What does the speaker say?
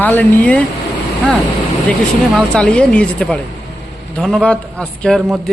মাল নিয়ে, হ্যাঁ, দেখে শুনে মাল চালিয়ে নিয়ে যেতে পারে। ধন্যবাদ। আজকের মধ্যে।